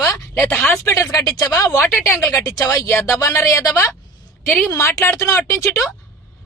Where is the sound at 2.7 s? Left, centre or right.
Left.